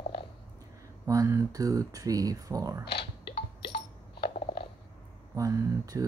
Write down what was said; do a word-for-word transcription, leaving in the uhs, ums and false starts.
One, two, three, four. One, two.